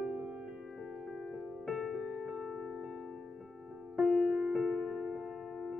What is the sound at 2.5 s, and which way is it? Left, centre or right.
Music, centre.